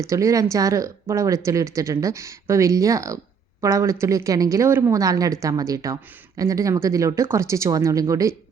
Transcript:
വെളുത്തുള്ളി ഒരു 5-6 മുള വെളുത്തുള്ളി എടുത്തിട്ടുണ്ട്. ഇപ്പോൾ വലിയ മുള വെളുത്തുള്ളിയൊക്കെ ആണെങ്കിൽ ഒരു 3-4 എടുത്താൽ മതി കേട്ടോ. എന്നിട്ട് നമുക്കിതിലോട്ട് കുറച്ച് ചുവന്നുള്ളിയും കൂടി